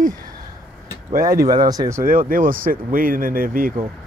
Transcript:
But anyway, as I was saying, so they will sit waiting in their vehicle.